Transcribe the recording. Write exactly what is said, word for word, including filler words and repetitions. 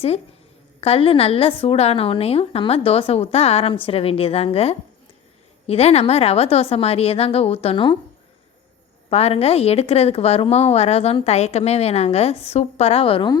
கல் நல்லா சூடான உடனேயும் நம்ம தோசை ஊற்ற ஆரம்பிச்சிட வேண்டியதாங்க. இதை நம்ம ரவை தோசை மாதிரியே தாங்க ஊற்றணும். பாருங்கள், எடுக்கிறதுக்கு வருமோ வராதோன்னு தயக்கமே வேணாங்க, சூப்பராக வரும்.